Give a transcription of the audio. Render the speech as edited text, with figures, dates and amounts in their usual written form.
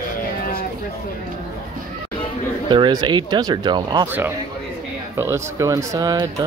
There is a desert dome also. But let's go inside the